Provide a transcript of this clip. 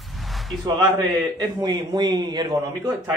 Y su agarre es muy, muy ergonómico, está